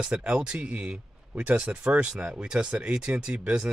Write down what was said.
Tested LTE, we tested FirstNet, we tested AT&T Business.